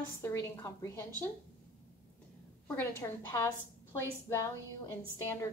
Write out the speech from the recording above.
The reading comprehension. We're going to turn past place value and standard.